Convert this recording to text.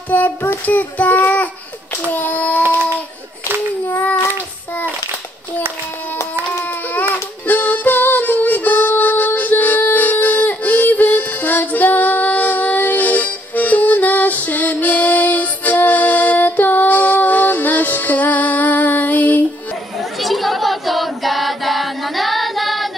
Te buty te nie przyniosę, nie. Dopomóż Boże i wytrwać daj. Tu nasze miejsce, to nasz kraj. Cicho potok gada, na, na, na.